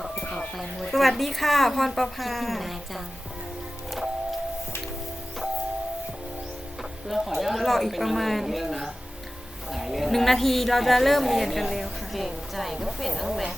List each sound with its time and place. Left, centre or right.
0.5 s a woman's voice: centre
7.1 s a woman's voice: centre
9.6 s a woman's voice: centre